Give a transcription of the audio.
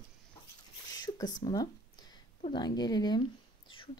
Şu kısmına buradan gelelim. Şurada.